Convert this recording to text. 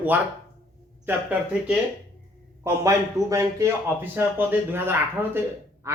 Work chapter থেকে combined two ব্যাংকে officer পদে 2018-তে।